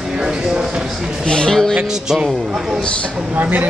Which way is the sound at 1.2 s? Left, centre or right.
Left.